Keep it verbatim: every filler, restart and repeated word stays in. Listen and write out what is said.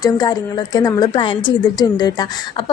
കാര്യങ്ങളൊക്കെ നമ്മൾ പ്ലാൻ ചെയ്തിട്ടുണ്ട് കേട്ടോ. അപ്പോൾ.